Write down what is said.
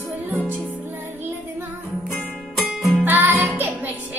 Suelo chiflarle de más para que me.